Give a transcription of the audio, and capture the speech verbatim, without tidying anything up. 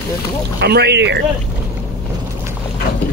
I'm right here.